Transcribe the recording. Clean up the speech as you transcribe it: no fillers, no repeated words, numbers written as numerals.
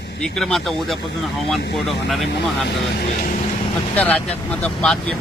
इकडे मात्र उद्यापासून हवामान कोरडं होणार आहे म्हणून हा अंदाज आहे. फक्त राज्यात मात्र 5.